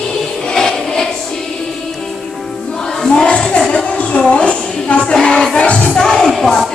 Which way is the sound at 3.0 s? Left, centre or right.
Centre.